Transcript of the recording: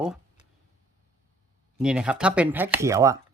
นี่นะครับ ถ้าเป็นแพ็คเขียวอ่ะ